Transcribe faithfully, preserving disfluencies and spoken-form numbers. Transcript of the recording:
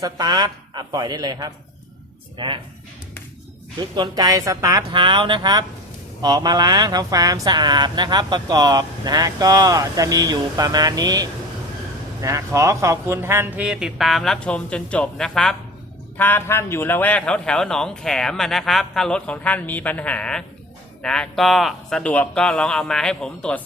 สตาร์ทอ่ะปล่อยได้เลยครับ นะ ชุดกลไกสตาร์ทเท้านะครับ ออกมาล้างทำความสะอาดนะครับ ประกอบนะฮะก็จะมีอยู่ประมาณนี้ นะขอขอบคุณท่านที่ติดตามรับชมจนจบนะครับ ถ้าท่านอยู่ละแวกแถวแถวหนองแขมอะนะครับ ถ้ารถของท่านมีปัญหา นะก็สะดวกก็ลองเอามาให้ผมตรวจ